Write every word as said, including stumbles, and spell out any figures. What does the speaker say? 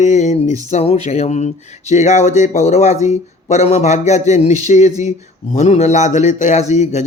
निसंशयम. शेगावचे पौरवासी परमभाग्याचे निश्चयसी, म्हणून लाधले तयासी गज.